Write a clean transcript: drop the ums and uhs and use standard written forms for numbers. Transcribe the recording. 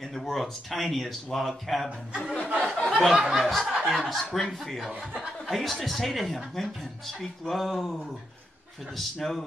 In the world's tiniest log cabin, love nest in Springfield. I used to say to him, "Lincoln, speak low, for the snow